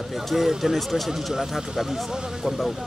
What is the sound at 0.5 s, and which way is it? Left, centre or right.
Speech, centre.